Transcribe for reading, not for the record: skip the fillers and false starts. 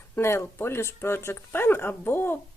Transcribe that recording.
Nail Polish Project Pen або